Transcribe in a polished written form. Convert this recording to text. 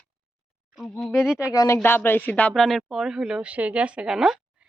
বেদিটাকে অনেক দাবড়াইছি, দাবড়ানোর পর হলো সে গেছে কেন।